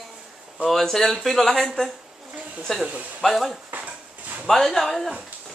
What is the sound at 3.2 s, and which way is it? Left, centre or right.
Speech, centre.